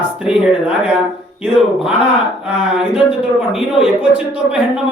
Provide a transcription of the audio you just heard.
ಸ್ತ್ರೀ ಹೇಳಿದಾಗ ಇದು ಬಹಳ ಇದಂತ ತಿಳ್ಕೊಂಡು ನೀನು ಯಕೋಚಿತ್ತೊಬ್ಬ ಹೆಣ್ಣು.